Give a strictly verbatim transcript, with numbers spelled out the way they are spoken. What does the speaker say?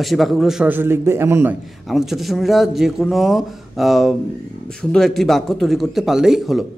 সেই বাক্যগুলো সরাসরি লিখবে এমন নয়। আমাদের ছোটো সময়রা যে কোনো সুন্দর একটি বাক্য তৈরি করতে পারলেই হলো।